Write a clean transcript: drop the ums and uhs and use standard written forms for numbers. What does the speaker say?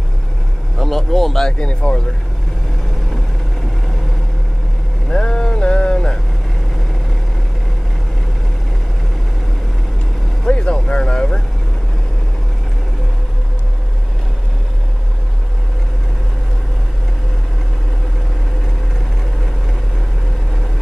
I'm not going back any farther. No, no, no. Please don't turn over.